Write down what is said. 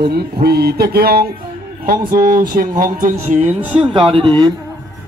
惠德宫，风事成风尊神，圣驾莅临。